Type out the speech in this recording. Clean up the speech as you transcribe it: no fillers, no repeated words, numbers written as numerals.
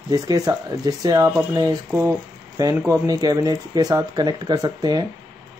जिससे आप अपने इसको फ़ैन को अपनी कैबिनेट के साथ कनेक्ट कर सकते हैं।